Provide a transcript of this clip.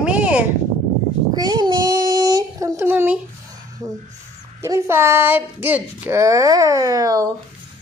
Creamy. Creamy. Come to mommy. Give me five. Good girl.